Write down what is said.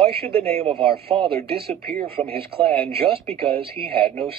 Why should the name of our father disappear from his clan just because he had no